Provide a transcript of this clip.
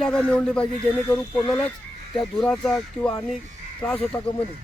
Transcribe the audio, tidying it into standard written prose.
जागा निवडली पाहिजे जेणेकरून कोणालाच त्या धुराचा किंवा आणि त्रास होता का म्हणे.